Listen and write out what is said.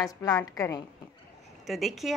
Transplant करें। तो देखिए।